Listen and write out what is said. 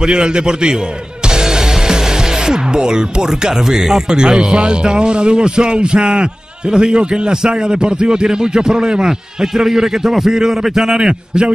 Superior al Deportivo. Fútbol por Carve. Hay falta ahora de Hugo Sousa. Se los digo que en la saga Deportivo tiene muchos problemas. Hay tiro libre que toma Figueredo de la pista al área. Ya.